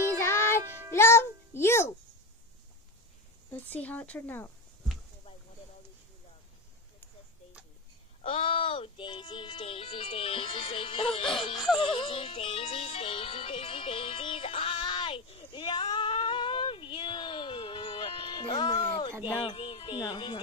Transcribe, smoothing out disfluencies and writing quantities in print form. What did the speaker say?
I love you. Let's see how it turned out. Oh, daisies, daisies, daisies, daisies, daisies, daisies, daisies, daisies, daisies, daisies, I love you. Oh, daisies, daisies. No.